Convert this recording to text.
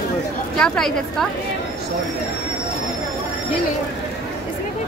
क्या प्राइस है इसका? ये ले, इसमें कोई।